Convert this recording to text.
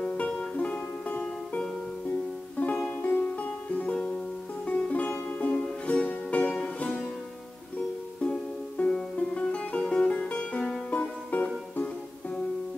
(no speech)